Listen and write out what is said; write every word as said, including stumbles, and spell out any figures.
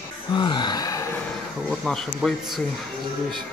Вот наши бойцы здесь.